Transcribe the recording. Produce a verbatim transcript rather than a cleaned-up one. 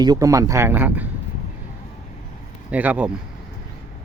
ยุคน้ำมันแพงนะฮะ นี่ครับผม